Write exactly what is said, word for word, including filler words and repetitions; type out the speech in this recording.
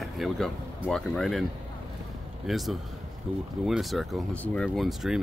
Here we go, walking right in. Here's the, the, the winner's circle. This is where everyone's dreaming.